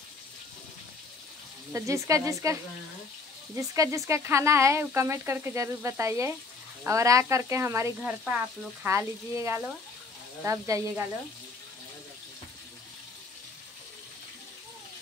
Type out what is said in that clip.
तो जिसका जिसका जिसका जिसका खाना है वो कमेंट करके ज़रूर बताइए और आ करके हमारे घर पर आप लोग खा लीजिएगा लो, तब जाइएगा लो।